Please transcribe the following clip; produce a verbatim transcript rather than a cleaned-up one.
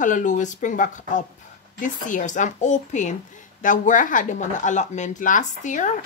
Callaloo will spring back up this year. So I'm hoping that where I had them on the allotment last year,